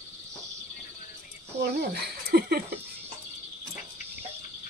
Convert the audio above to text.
Olmuyor mu?